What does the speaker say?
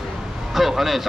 好，按呢。